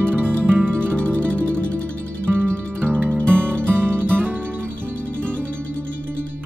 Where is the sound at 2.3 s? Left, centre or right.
Right.